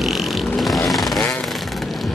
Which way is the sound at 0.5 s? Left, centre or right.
Centre.